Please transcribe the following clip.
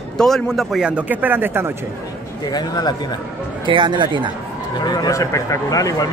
Todo el mundo apoyando. ¿Qué esperan de esta noche? Que gane una latina. Que gane latina. Una noche espectacular, igualmente.